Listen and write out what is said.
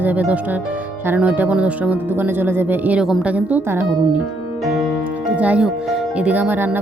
যাবে, 10টা 9:30 9:45টার মধ্যে দোকানে চলে যাবে, এরকমটা কিন্তু তাড়াহুড়ো নেই। তো যাই হোক, এদিকে আমার রান্না।